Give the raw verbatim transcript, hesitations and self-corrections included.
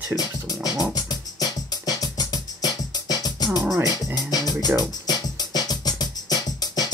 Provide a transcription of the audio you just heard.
Tubes to warm up. Alright, and there we go.